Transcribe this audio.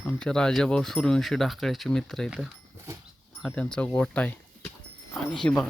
आमचे राजाभाऊ सूर्यवंशी ढाकळ्याचे मित्र आहेत. हा त्यांचा गोटा आहे. आणि ही बघा.